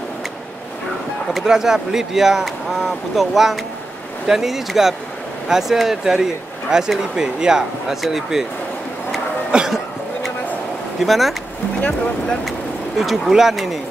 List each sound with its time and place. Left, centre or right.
1.4 s speech: centre
9.5 s cough: centre
11.0 s speech: centre
12.4 s vehicle: centre
13.3 s speech: centre